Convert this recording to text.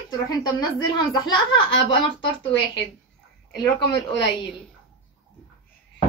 تروح انت منزلها مزحلقها، ابقى أنا اخترت واحد، الرقم القليل.